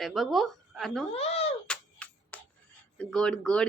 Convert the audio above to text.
बघू अनु, गोड गोड.